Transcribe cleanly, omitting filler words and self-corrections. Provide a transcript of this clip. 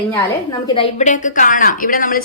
കഴിഞ്ഞാൽ നമുക്കിതാ ഇവിടെയൊക്കെ കാണാം. ഇവിടെ നമ്മൾ